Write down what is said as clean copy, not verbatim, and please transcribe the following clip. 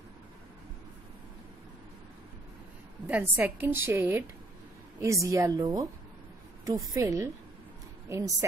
Then second shade is yellow to fill in.